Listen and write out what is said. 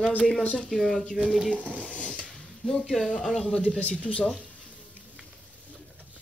Là, vous avez ma soeur qui va m'aider. Donc, alors on va déplacer tout ça.